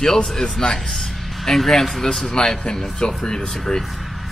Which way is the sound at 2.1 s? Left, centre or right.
Centre.